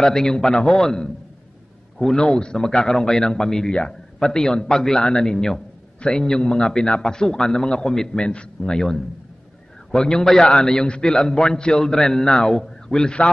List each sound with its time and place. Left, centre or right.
0.0 s a man's voice: centre